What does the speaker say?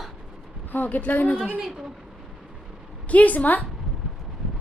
হ্যাঁ, গেট লাগাই না তো। কি হয়েছে মা?